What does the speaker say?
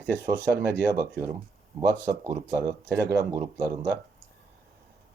Sosyal medyaya bakıyorum. WhatsApp grupları, Telegram gruplarında.